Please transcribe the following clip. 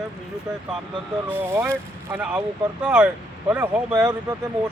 બીજું કંઈ કામ ધંધો ન હોય અને આવું કરતા હોય, ભલે 100-200 રૂપિયા તમે.